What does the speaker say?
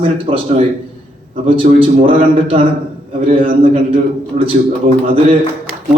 Minute പ്രശ്നമായി. അപ്പോൾ ചോദിച്ചു, മുറ കണ്ടിട്ടാണ് അവര് അന്ന് കണ്ടിട്ട് വിളിച്ചു. അപ്പം അതൊരു.